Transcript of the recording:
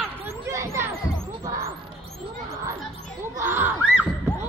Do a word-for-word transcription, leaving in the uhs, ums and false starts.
전주회장! 오바! 오바! 오바!